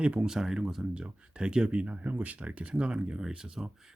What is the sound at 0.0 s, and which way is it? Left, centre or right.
Speech, centre.